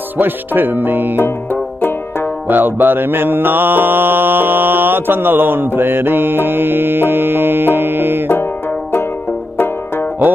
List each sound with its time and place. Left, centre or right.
0.2 s mantra: right
1.2 s music: left
2.4 s mantra: right
5.8 s music: right